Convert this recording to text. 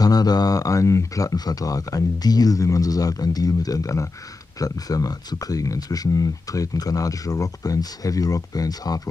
Kanada einen Plattenvertrag, einen Deal, wie man so sagt, einen Deal mit irgendeiner Plattenfirma zu kriegen. Inzwischen treten kanadische Rockbands, Heavy Rockbands, Hard